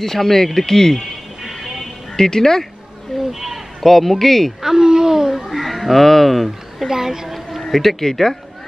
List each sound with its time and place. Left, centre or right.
0.0 s speech: centre
1.4 s music: centre
2.1 s speech: centre
3.2 s a woman's voice: centre
3.8 s speech: centre
4.6 s speech: centre
5.5 s a sound: centre
6.9 s a woman's voice: centre
7.6 s speech: centre